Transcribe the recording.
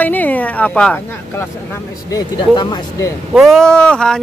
Ini apa? Anak kelas 6 SD, tidak tamat SD. Oh, hanya.